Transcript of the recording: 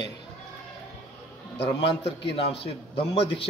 धर्मांतर के नाम से धम्म दीक्षा।